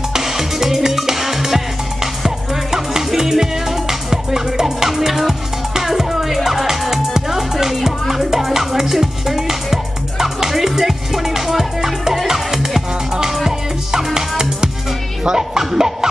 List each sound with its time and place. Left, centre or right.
0.1 s music: centre
6.9 s music: centre